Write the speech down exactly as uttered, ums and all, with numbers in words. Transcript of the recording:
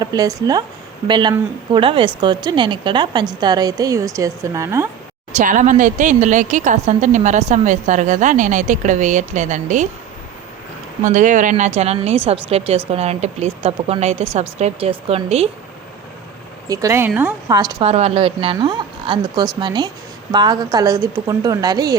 ప్లేస్లో బెల్లం కూడా వేసుకోవచ్చు. నేను ఇక్కడ పంచదార అయితే యూజ్ చేస్తున్నాను. చాలామంది అయితే ఇందులోకి కాస్తంత నిమ్మరసం వేస్తారు కదా, నేనైతే ఇక్కడ వేయట్లేదండి. ముందుగా ఎవరైనా నా ఛానల్ని సబ్స్క్రైబ్ చేసుకున్నారంటే ప్లీజ్ తప్పకుండా అయితే సబ్స్క్రైబ్ చేసుకోండి. ఇక్కడ నేను ఫాస్ట్ ఫార్వర్డ్లో పెట్టినాను, అందుకోసమని బాగా కలగదిప్పుకుంటూ ఉండాలి.